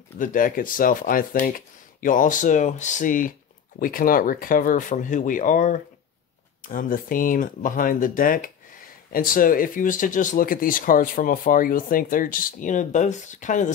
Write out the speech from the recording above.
the deck itself, I think. You'll also see We Cannot Recover from Who We Are, the theme behind the deck. And so if you was to just look at these cards from afar, you'll think they're just, you know, both kind of the